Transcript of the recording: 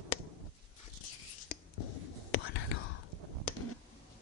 Buonanotte.